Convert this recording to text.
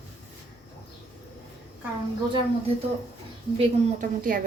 কারণ রোজার মধ্যে তো বেগুন মোটামুটি।